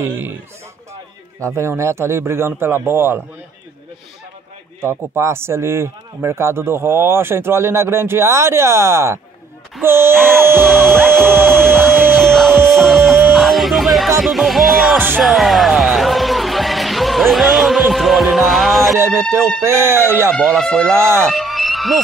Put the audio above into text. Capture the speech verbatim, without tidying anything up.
Lá vem o Neto ali brigando pela bola. Toca o passe ali, o Mercado do Rocha entrou ali na grande área. Gol do Mercado do Rocha! Fernando entrou ali na área e meteu o pé e a bola foi lá no